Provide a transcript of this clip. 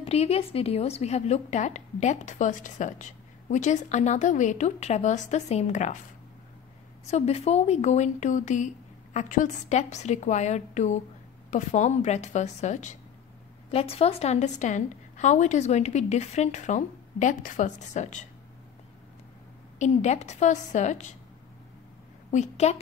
Previous videos we have looked at depth first search, which is another way to traverse the same graph. So before we go into the actual steps required to perform breadth first search, let's first understand how it is going to be different from depth first search. In depth first search, we kept